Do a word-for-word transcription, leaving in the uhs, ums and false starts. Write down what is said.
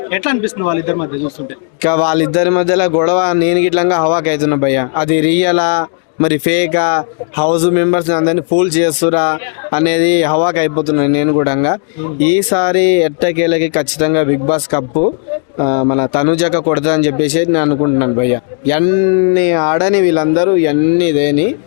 ఎట్లా అనిపిస్తుంది వాళ్ళిద్దరి మధ్య చూస్తుంటే? ఇంకా వాళ్ళిద్దరి మధ్యలో గొడవ నేను గిట్లంగా హవాక్ అవుతున్నా భయ్య. అది రియలా మరి ఫేకా, హౌస్ మెంబర్స్ అందరినీ ఫూల్ చేస్తురా అనేది హవాక్ అయిపోతున్నాను నేను కూడా. ఈసారి ఎట్టకేలకి ఖచ్చితంగా big boss cup ఆ, మన తనుజక కొడతా అని చెప్పేసి నేను అనుకుంటున్నాను భయ్య. ఎన్ని ఆడని వీళ్ళందరూ ఎన్ని దేని.